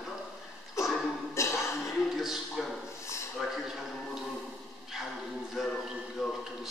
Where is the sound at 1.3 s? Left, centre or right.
Left.